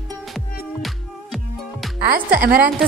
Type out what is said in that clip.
As the Amaranthus